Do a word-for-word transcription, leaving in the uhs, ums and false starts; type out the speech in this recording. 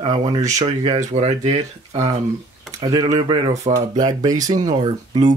I wanted to show you guys what I did. Um, I did a little bit of uh, black basing or blue.